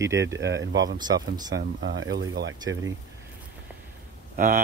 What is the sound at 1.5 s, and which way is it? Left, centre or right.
Speech, right.